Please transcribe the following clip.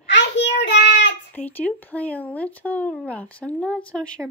I hear that. They do play a little rough, so I'm not so sure.